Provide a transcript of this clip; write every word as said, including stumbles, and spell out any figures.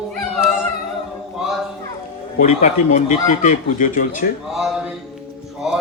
পরিপাটি মন্দিরটিতে পুজো চলছে।